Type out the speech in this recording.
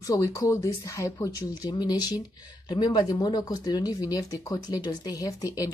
So we call this hypogeal germination. Remember, the monocots, they don't even have the cotyledons, they have the